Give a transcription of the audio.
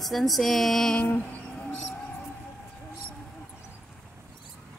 Distancing.